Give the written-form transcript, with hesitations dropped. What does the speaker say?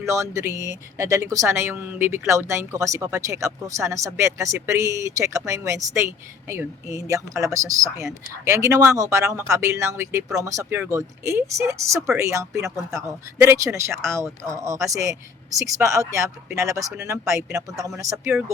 Laundry. Dadalhin ko sana yung baby Cloud9 ko kasi papa-check up ko sana sa vet kasi pre-check up ngayong Wednesday. Ayun, eh, hindi ako makalabas ng sasakyan. Kaya ang ginawa ko para ako maka-avail ng weekday promo sa Puregold, eh, si Super A ang pinapunta ko. Diretso na siya out. Oo, kasi 6 pa out niya, pinalabas ko na ng 5, pinapunta ko muna sa Puregold.